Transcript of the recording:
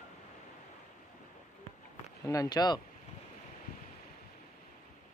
Enganchado.